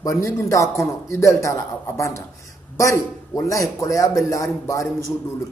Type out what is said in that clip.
Bari niŋ i dunta a kono, i dalita a la, a banta. Bari, wallahi, koleyaa be laariŋ baariŋ musoo doolu.